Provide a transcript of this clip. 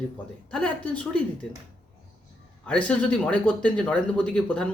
পদে, তাহলে একদিন সরিয়ে দিতেন। আরএসএস যদি মনে করতেন যে নরেন্দ্র মোদীকে প্রধানমন্ত্রী।